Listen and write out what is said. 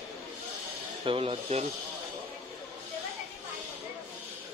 Solar gel.